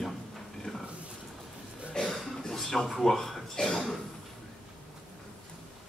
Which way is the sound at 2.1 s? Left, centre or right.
Centre.